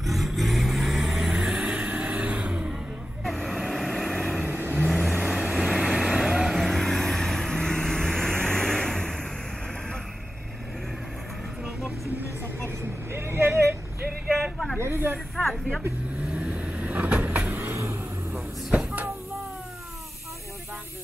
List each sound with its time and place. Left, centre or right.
0.0 s vehicle: centre
3.3 s vehicle: centre
4.5 s vehicle: right
5.2 s vehicle: centre
12.6 s vehicle: right
14.4 s a sound: centre
14.8 s snake: right
16.2 s vehicle: centre; by 17.7 s right
18.7 s a sound: right